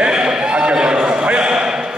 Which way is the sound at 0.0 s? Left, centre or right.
Right.